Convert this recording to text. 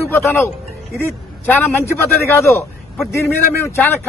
పోతున్నావు. ఇది చాలా మంచి పద్ధతి కాదు. ఇప్పుడు దీని మీద మేము చాలా.